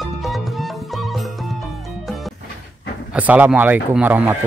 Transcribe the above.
Assalamualaikum warahmatullahi.